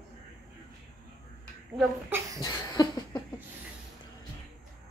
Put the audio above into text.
Nope.